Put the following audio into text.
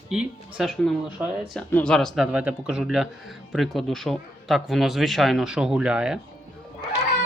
І все, що нам лишається. Ну, зараз, да, давайте я покажу для прикладу, що так воно, звичайно, що гуляє.